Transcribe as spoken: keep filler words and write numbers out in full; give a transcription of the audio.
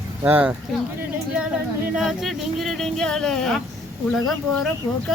ஆ. டிங்கிரி டிங்கால மீனாட்சி டிங்கிரி டிங்கால, உலகம் போற போக்க.